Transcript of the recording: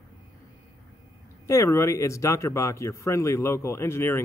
Hey everybody, it's Dr. Bach, your friendly local engineering